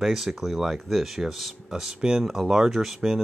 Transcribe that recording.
Basically like this. You have a spin, a larger spin.